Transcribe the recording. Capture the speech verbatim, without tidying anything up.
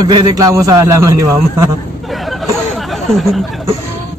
Magrereklamo sa halaman ni Mama.